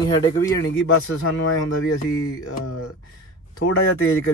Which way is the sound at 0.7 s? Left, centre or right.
Left.